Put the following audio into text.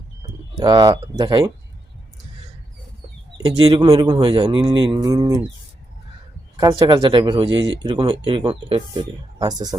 দেখাই, এই যে এরকম এরকম হয়ে যায়, নীল নীল নীল নীল কালচা কালচা টাইপের হয়ে যায়, এই যে এরকম এরকম আসতেছে।